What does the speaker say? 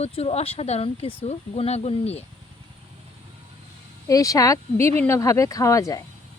কচুর অসাধারণ কিছু গুণাগুণ নিয়ে। এই শাক বিভিন্নভাবে খাওয়া যায়।